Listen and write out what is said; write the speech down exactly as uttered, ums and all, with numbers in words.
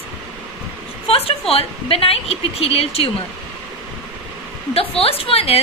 First of all, benign epithelial tumor. The first one is